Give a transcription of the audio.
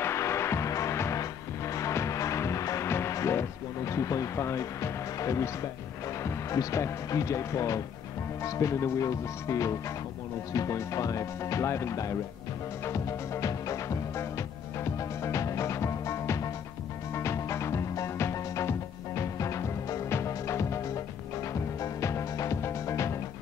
Yes, 102.5. Respect. Respect to DJ Paul, spinning the wheels of steel on 102.5, live and direct.